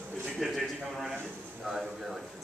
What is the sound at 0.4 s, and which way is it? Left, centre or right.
Speech, centre.